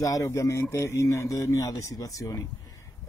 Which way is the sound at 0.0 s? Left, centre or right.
Left.